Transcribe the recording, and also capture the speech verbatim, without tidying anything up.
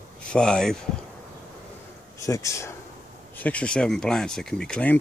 Five, six, six or seven plants that can be claimed.